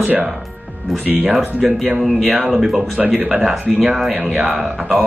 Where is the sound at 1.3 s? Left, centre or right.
Centre.